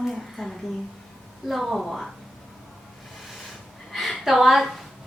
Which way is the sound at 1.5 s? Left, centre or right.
Centre.